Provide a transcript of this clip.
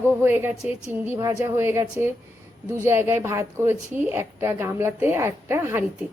হয়ে গেছে, চিংড়ি ভাজা হয়ে গেছে। দু জায়গায় ভাত করেছি, একটা গামলাতে আর একটা হাঁড়িতে।